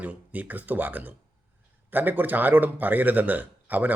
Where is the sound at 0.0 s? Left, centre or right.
Right.